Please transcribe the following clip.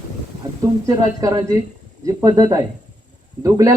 आणि तुमची राजकारणाची जी पद्धत आहे दुगल्या.